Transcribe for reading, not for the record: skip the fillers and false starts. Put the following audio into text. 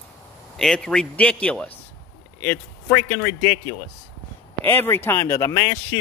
It's ridiculous. It's freaking ridiculous. Every time there's a mass shooting.